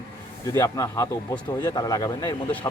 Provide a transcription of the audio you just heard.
যদি আপনার হাত অভ্যস্ত হয়ে যায় তাহলে লাগাবেন না। এর মধ্যে।